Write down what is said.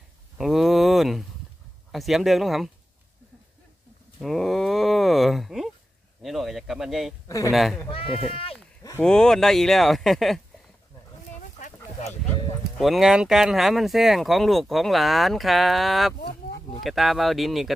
อูน เอาเสียมเดินลงหำ โอ้ นี่หน่อยก็จะกำอันใหญ่ คุณนะ โอ้ ได้อีกแล้ว ผลงานการหามันแซงของลูกของหลานครับ นี่กระตาบ่าวดิน นี่กระ